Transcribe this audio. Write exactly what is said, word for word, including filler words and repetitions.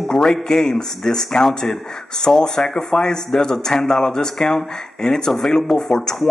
Great games discounted. Soul Sacrifice, there's a ten dollar discount and it's available for twenty.